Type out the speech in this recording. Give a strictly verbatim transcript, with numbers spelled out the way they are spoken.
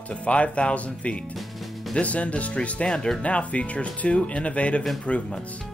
To five thousand feet. This industry standard now features two innovative improvements.